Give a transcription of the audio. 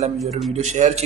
ഈ ഒരു video share.